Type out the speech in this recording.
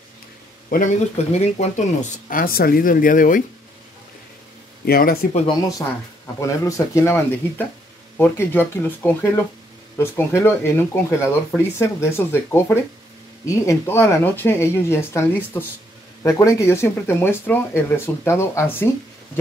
Bueno amigos, pues miren cuánto nos ha salido el día de hoy. Y ahora sí, pues vamos a ponerlos aquí en la bandejita, porque yo aquí los congelo. Los congelo en un congelador freezer de esos de cofre. Y en toda la noche ellos ya están listos. Recuerden que yo siempre te muestro el resultado así.